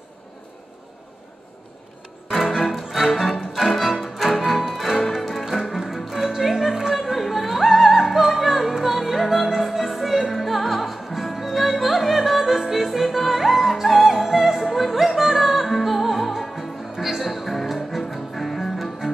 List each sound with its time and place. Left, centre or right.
2.4 s music: centre
6.5 s music: centre
7.0 s music: centre
7.7 s opera: centre
9.6 s music: centre
18.3 s music: centre